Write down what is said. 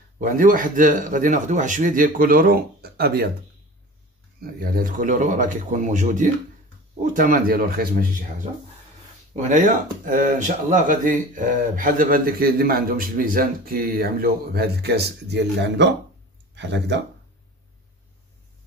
وعندي واحد غادي ناخذ واحد شوية ديال colorant أبيض، يعني هاد ال colorant راه كيكون موجودين والثمن ديالو رخيص ماشي شي حاجة. وهنايا ان شاء الله غادي بحال دابا اللي ما عندهمش الميزان كيعملوا بهذا الكاس ديال العنبه بحال هكذا.